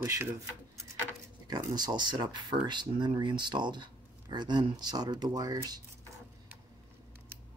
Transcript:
Should have gotten this all set up first and then reinstalled, or then soldered the wires.